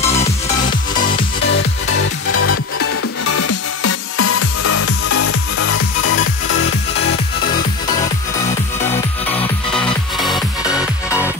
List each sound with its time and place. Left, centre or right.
0.0 s music: left
10.1 s music: centre